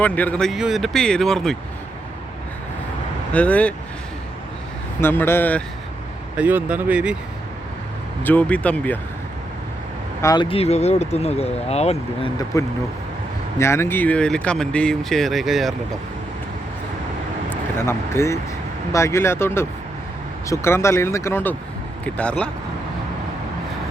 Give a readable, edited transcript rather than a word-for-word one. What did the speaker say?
വണ്ടി എടുക്കണം. അയ്യോ, ഇതിന്റെ പേര് മറന്നുപോയി. അതായത് നമ്മുടെ, അയ്യോ എന്താണ് പേര്, ജോബി തമ്പിയ. ആൾ ഗീവ് അവേ കൊടുത്തു നോക്കുക ആ വണ്ടി. എന്റെ പൊന്നോ, ഞാനും ഗീവ് അവേയിൽ കമൻറ്റ് ചെയ്യും, ഷെയർ ചെയ്യുകയൊക്കെ ചെയ്യാറുണ്ട് കേട്ടോ. പിന്നെ നമുക്ക് ഭാഗ്യമില്ലാത്തതുകൊണ്ടും ശുക്രൻ തലയിൽ നിൽക്കണോണ്ടും കിട്ടാറില്ല.